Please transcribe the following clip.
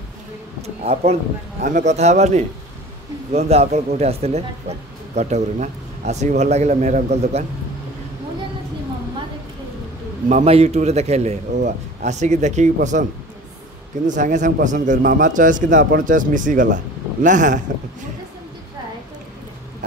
ଆପଣ ଆମେ କଥା ହେବାନି। କୁହନ୍ତୁ, ଆପଣ କେଉଁଠି ଆସିଥିଲେ? କଟକରୁ ନା? ଆସିକି ଭଲ ଲାଗିଲା ମେହେର ଅଙ୍କଲ ଦୋକାନ? ମୁଁ ଜାଣିନଥିଲି, ମାମା ଦେଖେଇଲେ। ମାମା ୟୁଟ୍ୟୁବରେ ଦେଖାଇଲେ। ଓ, ଆସିକି ଦେଖିକି ପସନ୍ଦ, କିନ୍ତୁ ସାଙ୍ଗେ ସାଙ୍ଗେ ପସନ୍ଦ କଲେ। ମାମା ଚଏସ୍ କିନ୍ତୁ ଆପଣ ଚଏସ୍ ମିଶିଗଲା ନା? ମୁଁ ତ ସେମିତି ଟ୍ରାଏ କରିକି।